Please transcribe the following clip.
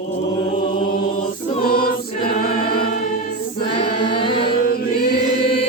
Воскресе.